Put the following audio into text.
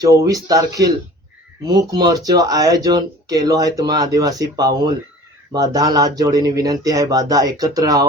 24 तारखेल मूक मोर्चो आयोजन केलो आहे. तुम्हा आदिवासी पाऊल બધા હાથ જોડીને વિનંતી आहे, બધા એકત્ર આવો.